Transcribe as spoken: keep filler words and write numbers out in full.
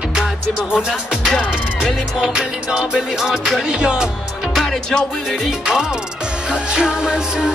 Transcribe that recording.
마지막 호나 yeah. Really more, really no, really on, really yo. 말해줘, really on. 거쳐만.